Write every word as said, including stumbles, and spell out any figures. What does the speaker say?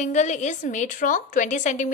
Is made from twenty centimeter.